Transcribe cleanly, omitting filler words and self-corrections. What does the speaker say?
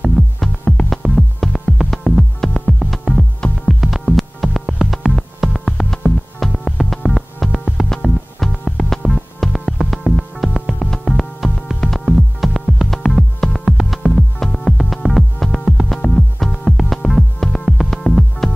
(no speech)